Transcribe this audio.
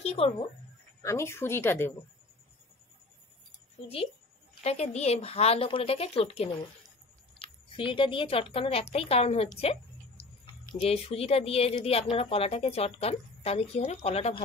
কি করব, আমি সুজিটা দেব। সুজিটাকে দিয়ে ভালো করে এটাকে চটকে নেব। সুজিটা দিয়ে চটকানোর একটাই কারণ হচ্ছে যে সুজিটা দিয়ে যদি আপনারা কলাটাকে চটকান তাহলে কী হবে, কলাটা ভালো।